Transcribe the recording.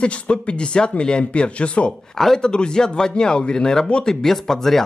150 мАч. А это, друзья, 2 дня уверенной работы без подзарядки.